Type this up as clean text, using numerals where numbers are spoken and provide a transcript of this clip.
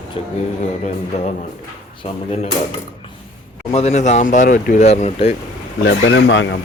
ഉച്ചക്ക് വേറെ എന്താണെന്ന് സമതിനെ കാത്തിക്കാം. സമതിന് സാമ്പാർ പറ്റൂല പറഞ്ഞിട്ട് ലബനം വാങ്ങാൻ.